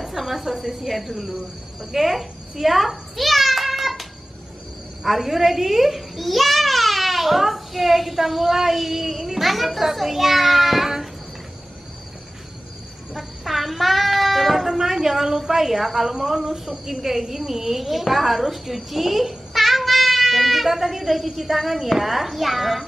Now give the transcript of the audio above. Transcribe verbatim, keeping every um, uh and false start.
Sama sosisnya dulu. Oke, siap? Siap. Are you ready? Yes. Oke, kita mulai. Ini Mana tusuk tusuknya? Pertama. Teman-teman jangan lupa ya, kalau mau nusukin kayak gini, kita harus cuci tangan. Dan kita tadi udah cuci tangan ya. Iya.